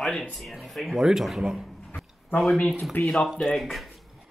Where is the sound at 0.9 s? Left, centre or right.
Centre.